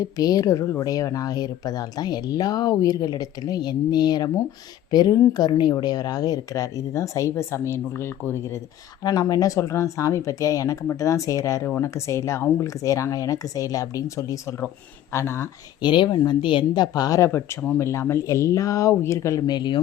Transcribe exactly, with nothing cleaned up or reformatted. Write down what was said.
பேரருள் உடையவனாக இருப்பதால் தான் எல்லா உயிர்களிடத்திலும் எந்நேரமும் பெருங்கருணை உடையவராக இருக்கிறார். இதுதான் சைவ சமய நூல்கள் கூறுகிறது. ஆனால் நம்ம என்ன சொல்கிறோம்? சாமி பற்றியா எனக்கு மட்டும் தான் செய்கிறாரு, உனக்கு செய்யலை, அவங்களுக்கு செய்கிறாங்க எனக்கு செய்யலை அப்படின்னு சொல்லி சொல்கிறோம். ஆனால் இறைவன் வந்து எந்த பாரபட்சமும் இல்லாமல் எல்லா உயிர்கள் மேலேயும்.